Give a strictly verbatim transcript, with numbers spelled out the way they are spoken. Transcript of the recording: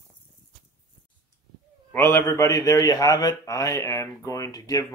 Well, everybody, there you have it. I am going to give